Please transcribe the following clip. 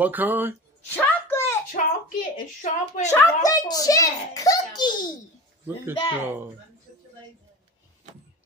What kind? Chocolate. Chocolate and strawberry. Chocolate chip cookie. Look at y'all.